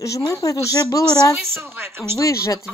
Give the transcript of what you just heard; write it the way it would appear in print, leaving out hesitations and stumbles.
Жмых уже был раз выжат.